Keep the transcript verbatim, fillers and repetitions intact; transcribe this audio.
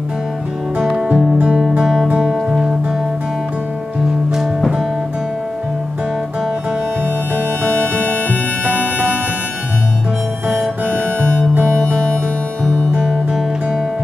(no speech)